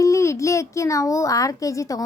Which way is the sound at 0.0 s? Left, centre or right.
Left.